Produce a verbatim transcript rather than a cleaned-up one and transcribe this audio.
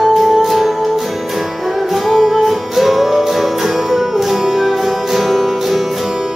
แต่เรารับรู้มันด้วยใจ